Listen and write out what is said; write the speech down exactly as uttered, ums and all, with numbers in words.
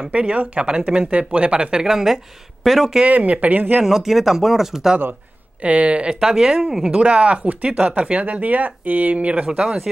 Miliamperios, que aparentemente puede parecer grande, pero que en mi experiencia no tiene tan buenos resultados. Eh, está bien, dura justito hasta el final del día y mi resultado han sido